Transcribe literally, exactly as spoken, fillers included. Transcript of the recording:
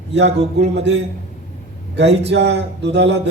या गोकुळमध्ये गाईच्या दुधाला.